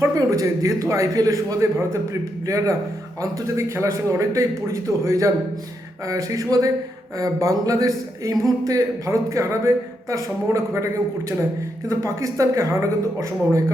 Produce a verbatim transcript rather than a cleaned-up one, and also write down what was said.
ফর্মে উঠেছে। যেহেতু আইপিএলের সুবাদে ভারতের প্লেয়াররা আন্তর্জাতিক খেলার সঙ্গে অনেকটাই পরিচিত হয়ে যান, সেই সুবাদে বাংলাদেশ এই মুহূর্তে ভারতকে হারাবে তার সম্ভাবনা খুব একটা কেউ করছে না, কিন্তু পাকিস্তানকে হারানো কিন্তু অসম্ভব নয়।